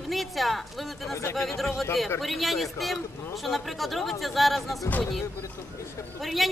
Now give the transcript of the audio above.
Дрібниця вилити на себе відро води в порівнянні з тим, що, наприклад, робиться зараз на сході. В порівнянні